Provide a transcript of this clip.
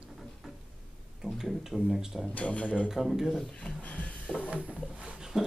Don't give it to them next time. Tell them they gotta come and get it.